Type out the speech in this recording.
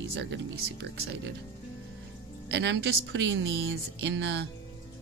These are going to be super excited. And I'm just putting these in the